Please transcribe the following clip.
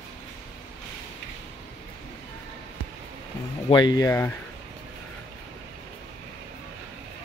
Quay.